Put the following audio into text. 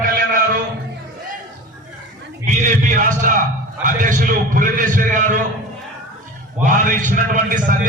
కళ్యాణ్ గారు, బీజేపీ రాష్ట్ర అధ్యక్షులు పురంధేశ్వరి గారు వారు ఇచ్చినటువంటి సందేశం.